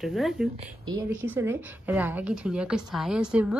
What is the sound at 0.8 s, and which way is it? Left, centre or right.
Speech, centre.